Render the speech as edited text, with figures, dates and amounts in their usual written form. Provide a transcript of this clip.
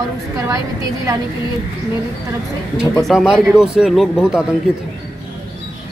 और उस कार्रवाई में तेजी लाने के लिए मेरी तरफ से झपट्टा मार गिरोह से लोग बहुत आतंकित हैं।